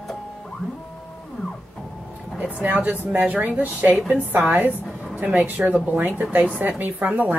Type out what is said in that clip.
It's now just measuring the shape and size to make sure the blank that they sent me from the lab.